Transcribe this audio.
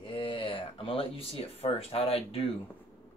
Yeah, I'm gonna let you see it first. How'd I do?